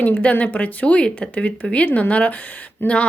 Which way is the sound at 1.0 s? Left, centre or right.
Centre.